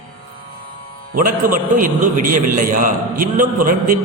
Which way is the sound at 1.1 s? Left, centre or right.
Right.